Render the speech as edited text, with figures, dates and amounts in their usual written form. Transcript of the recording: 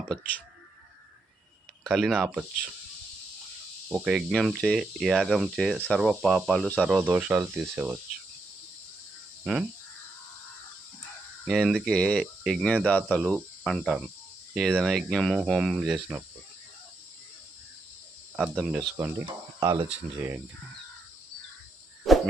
ఆపచ్చు, కలిని ఆపచ్చు. ఒక యజ్ఞం చే, యాగం చే సర్వ పాపాలు సర్వదోషాలు తీసేవచ్చు. నేను ఎందుకే యజ్ఞదాతలు అంటాను. ఏదైనా యజ్ఞము హోమం చేసినప్పుడు అర్థం చేసుకోండి, ఆలోచన చేయండి.